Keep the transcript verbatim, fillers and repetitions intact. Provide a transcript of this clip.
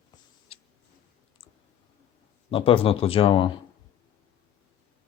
Na pewno to działa.